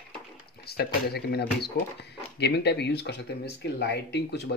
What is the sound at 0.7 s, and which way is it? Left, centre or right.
Speech, left.